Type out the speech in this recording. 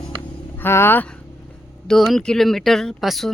हा 2 किलोमीटरपासून.